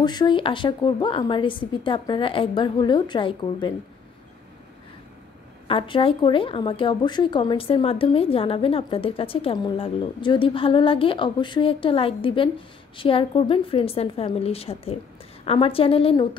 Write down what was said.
অবশ্যই আশা করব আমার রেসিপিতে আপনারা একবার হলেও ট্রাই করবেন। আর ট্রাই করে আমাকে অবশ্যই কমেন্টসের মাধ্যমে জানাবেন আপনাদের কাছে কেমন লাগলো। যদি ভালো লাগে অবশ্যই একটা লাইক দিবেন, শেয়ার করবেন ফ্রেন্ডস অ্যান্ড ফ্যামিলির সাথে। আমার চ্যানেলে নতুন